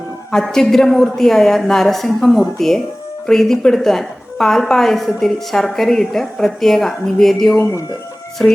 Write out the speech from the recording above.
അത്യുഗ്രമൂർത്തിയായ നരസിംഹമൂർത്തിയെ പ്രീതിപ്പെടുത്താൻ പാൽപായസത്തിൽ ശർക്കരയിട്ട് പ്രത്യേക നിവേദ്യവുമുണ്ട്. ശ്രീ.